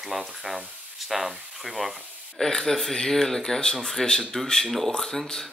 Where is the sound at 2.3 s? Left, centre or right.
Centre.